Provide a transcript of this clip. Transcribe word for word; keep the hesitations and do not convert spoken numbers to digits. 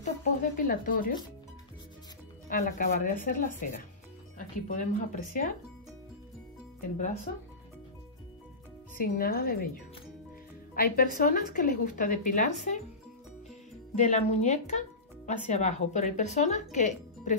Post depilatorio al acabar de hacer la cera. Aquí podemos apreciar el brazo sin nada de vello. Hay personas que les gusta depilarse de la muñeca hacia abajo, pero hay personas que prefieren